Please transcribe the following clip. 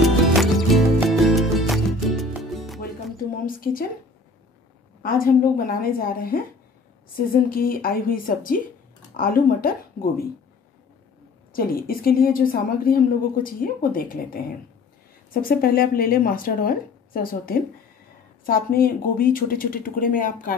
Welcome to mom's kitchen. आज हम लोग बनाने जा रहे हैं सीज़न की आई हुई सब्जी आलू मटर गोभी। चलिए इसके लिए जो सामग्री हम लोगों को चाहिए वो देख लेते हैं। सबसे पहले आप ले लें मस्टर्ड ऑयल, सरसों तेल। साथ में गोभी छोटे छोटे टुकड़े में आप काट।